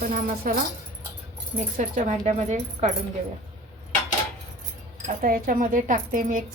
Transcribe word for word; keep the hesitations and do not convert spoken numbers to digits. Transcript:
पण हा मसाला मिक्सरच्या भांड्यामध्ये काढून घेऊया. आता याच्यामध्ये टाकते मी एक.